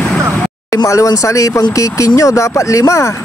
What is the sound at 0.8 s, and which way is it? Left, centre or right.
Speech, left.